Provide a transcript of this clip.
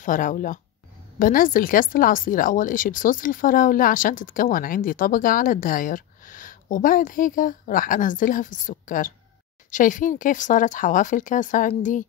فراولة. بنزل كاسة العصير أول إشي بصوص الفراولة عشان تتكون عندي طبقة على الداير، وبعد هيك راح أنزلها في السكر. شايفين كيف صارت حواف الكاسة عندي؟